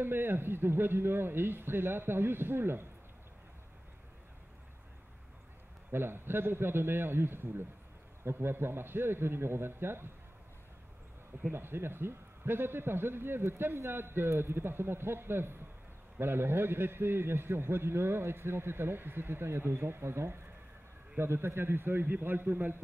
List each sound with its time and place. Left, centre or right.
0.0 s a man's voice: right
5.9 s a man's voice: right
11.5 s a man's voice: right